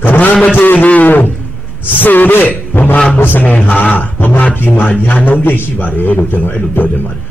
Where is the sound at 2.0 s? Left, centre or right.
Left.